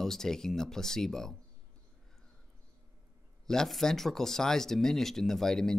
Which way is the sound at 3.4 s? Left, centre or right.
Centre.